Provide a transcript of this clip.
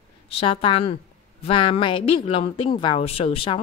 Satan và mẹ biết lòng tin vào sự sống.